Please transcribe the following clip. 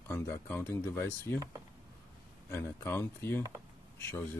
On the accounting device view, an account view shows you